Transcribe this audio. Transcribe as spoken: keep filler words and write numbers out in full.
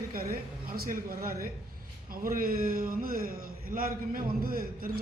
இருக்கார், அரசியலுக்கு வர்றாரு. அவர் வந்து எல்லாருக்குமே வந்து தெரிஞ்ச.